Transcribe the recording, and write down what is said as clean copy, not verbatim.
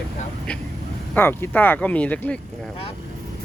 อ้าวกีตาร์ก็มีเล็กๆนะครับ ครับ